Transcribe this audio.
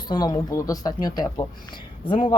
Основному було достатньо тепло. Зимували.